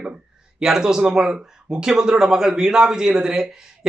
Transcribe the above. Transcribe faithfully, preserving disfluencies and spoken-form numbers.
ഈ അടുത്ത ദിവസം നമ്മൾ മുഖ്യമന്ത്രിയുടെ മകൾ വീണ വിജയനെതിരെ.